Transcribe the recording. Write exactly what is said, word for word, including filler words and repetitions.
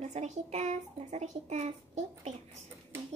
Las orejitas, las orejitas y pegamos. Muy bien.